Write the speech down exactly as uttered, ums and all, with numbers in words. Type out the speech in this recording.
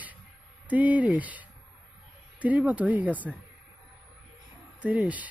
তিরিশ, তিরিশ বার তো হয়ে গেছে, তিরিশ।